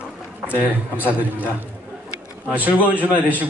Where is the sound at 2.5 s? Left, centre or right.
Right.